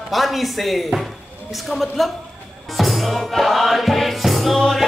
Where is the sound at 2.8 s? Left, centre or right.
Centre.